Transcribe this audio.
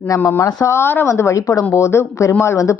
நம்ம மனசார வந்து வழிபடும் போது பெருமாள் வந்து